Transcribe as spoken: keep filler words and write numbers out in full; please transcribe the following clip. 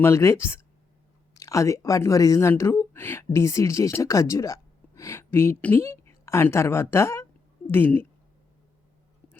Grapes, అదే వాటిని reasons అంటారు, డీసీడ్ చేసిన ఖర్జూర, వీటిని అండ్ తర్వాత దీన్ని.